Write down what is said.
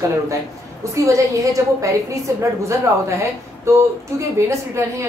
Colour होता है। उसकी वजह यह है जब वो पेरिफेरी से ब्लड गुजर रहा होता है तो क्योंकि वेनस रिटर्न है।